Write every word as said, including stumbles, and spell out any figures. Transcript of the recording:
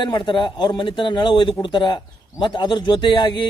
ಏನ್ ಮಾಡ್ತಾರ, ಅವ್ರ ಮನಿತನ ನಳ ಒಯ್ದು ಕೊಡ್ತಾರ. ಮತ್ ಅದ್ರ ಜೊತೆಯಾಗಿ.